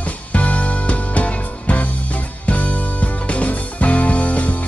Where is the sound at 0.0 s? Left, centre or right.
Left.